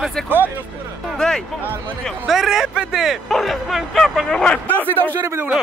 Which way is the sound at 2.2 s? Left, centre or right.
Centre.